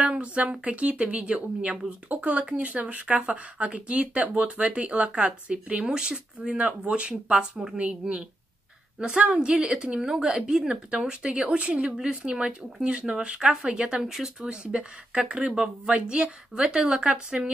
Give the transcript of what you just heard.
Образом, какие-то видео у меня будут около книжного шкафа, а какие-то вот в этой локации, преимущественно в очень пасмурные дни. На самом деле это немного обидно, потому что я очень люблю снимать у книжного шкафа, я там чувствую себя как рыба в воде. В этой локации мне